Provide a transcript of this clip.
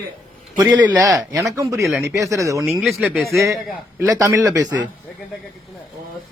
புரியல? இல்ல, எனக்கும் புரியல நீ பேசுறது. ஒன்னு இங்கிலீஷ்ல பேசு, இல்ல தமிழ்ல பேசு.